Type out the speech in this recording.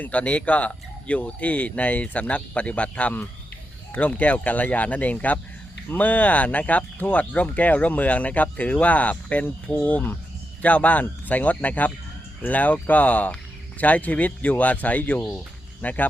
ซึ่งตอนนี้ก็อยู่ที่ในสำนักปฏิบัติธรรม ร่มแก้วกัลยาณนั่นเองครับ เมื่อนะครับทวดร่มแก้วร่มเมืองนะครับ ถือว่าเป็นภูมิเจ้าบ้านไสงดนะครับ แล้วก็ใช้ชีวิตอยู่อาศัยอยู่นะครับ